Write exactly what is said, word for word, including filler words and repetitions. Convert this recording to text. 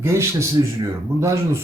Genç nesile üzülüyorum. Bunu daha önce de